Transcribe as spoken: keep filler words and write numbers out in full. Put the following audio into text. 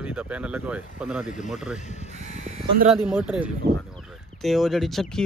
دا panel لگا ہویا، पंद्रह दी मोटर है। पंद्रह दी मोटर है। पंद्रह दी मोटर है। ते ओ जड़ी चक्की।